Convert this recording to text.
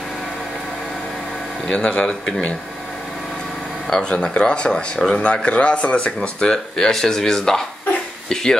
Лена жарить пельмень. А вже накрасилась, як настояща звізда. Ефіра.